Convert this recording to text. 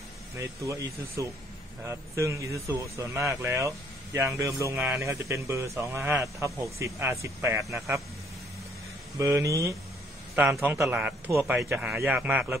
ในตัว Isuzu นะครับซึ่ง Isuzu ส่วนมากแล้วยางเดิมโรงงานนะครับจะเป็นเบอร์ 255/60 R18 นะครับ เบอร์นี้ ตามท้องตลาดทั่วไปจะหายากมากแล้ว